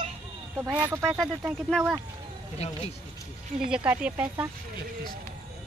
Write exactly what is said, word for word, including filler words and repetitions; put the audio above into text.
तो भैया को पैसा देते हैं। कितना हुआ? लीजिए काटिए पैसा।